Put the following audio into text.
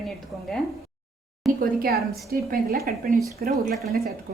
பண்ணி எடுத்துக்கோங்க. தண்ணி கொதிக்க ஆரம்பிச்சிட்டு இப்போ இதில் கட் பண்ணி வச்சுருக்கிற உருளைக்கிழங்கு சேர்த்துக்கோங்க.